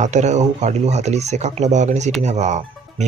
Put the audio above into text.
අතර ඔහු කඩුළු 41ක් ලබාගෙන සිටිනවා. මේ